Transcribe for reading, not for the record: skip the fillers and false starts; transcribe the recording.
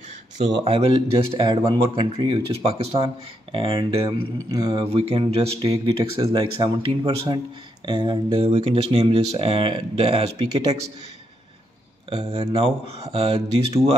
So I will just add one more country, which is Pakistan, and we can just take the taxes like 17%, and we can just name this as PKTax. Now these two